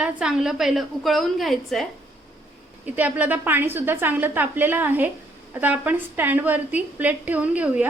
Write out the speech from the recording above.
चांगलं पहिलं उकळवून घ्यायचं आहे. इथे आपलं आता पाणीसुद्धा चांगलं तापलेलं आहे. आता आपण स्टँडवरती प्लेट ठेवून घेऊया.